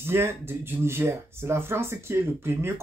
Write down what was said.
Vient du Niger. C'est la France qui est le premier.